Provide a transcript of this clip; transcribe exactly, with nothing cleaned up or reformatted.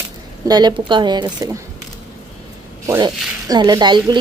ডাইলে পোকা হয়ে গেছে পরে, নাহলে ডাইলগুলি।